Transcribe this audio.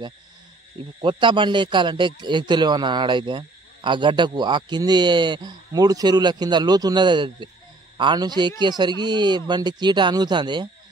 ఇప్పుడు కొత్త బండ్లు ఎక్కాలంటే ఎక్కుతలేవు అన్న. ఆడైతే ఆ గడ్డకు ఆ కింది 3 చెరువుల కింద లోతు ఉన్నది. అది ఆ నుంచి ఎక్కేసరికి బండి చీట అనుగుతుంది.